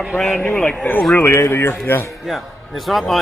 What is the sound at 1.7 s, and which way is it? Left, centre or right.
Speech, left.